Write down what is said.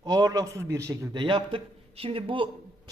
Overlocksuz bir şekilde yaptık. Şimdi bu